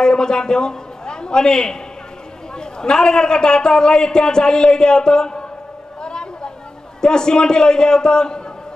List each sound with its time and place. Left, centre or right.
0.0 s a man's voice: left
6.0 s a sound: left
7.0 s a man's voice: left